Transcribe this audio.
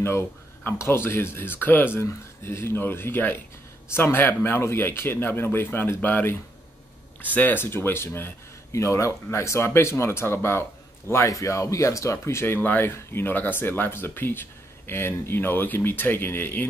You know, I'm close to his cousin. You know, he got something happened, man. I don't know if he got kidnapped. Anybody found his body. Sad situation, man. You know, like, so I basically want to talk about life, y'all. We got to start appreciating life. You know, like I said, life is a peach, and, you know, it can be taken at any